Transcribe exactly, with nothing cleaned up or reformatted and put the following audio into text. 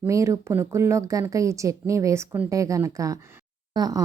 మీరు పునుకుల్లో గనక ఈ చట్నీ వేసుకుంటే గనక.